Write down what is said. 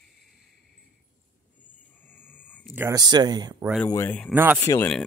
Gotta say, right away, not feeling it.